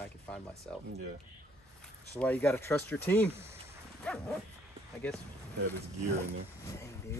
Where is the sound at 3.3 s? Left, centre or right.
Centre.